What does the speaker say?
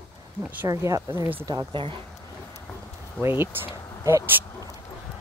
I'm not sure yet, but there's a dog there. Wait. It.